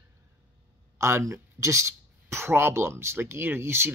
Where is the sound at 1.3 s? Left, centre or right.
Right.